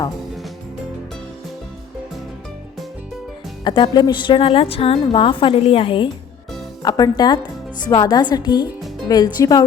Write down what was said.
आता आपल्या मिश्रणाला छान वाफ आलेली आहे. आपण त्यात स्वादासाठी वेलची पावडर.